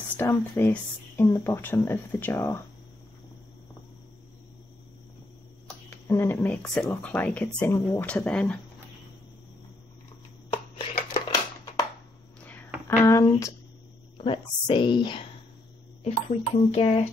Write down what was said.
Stamp this in the bottom of the jar, and then it makes it look like it's in water then. And let's see if we can get